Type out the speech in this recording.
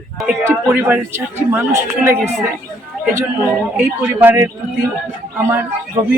একটি পরিবারের চারটি মানুষ চলে গেছে, এজন্য এই পরিবারের প্রতি আমার গভীর।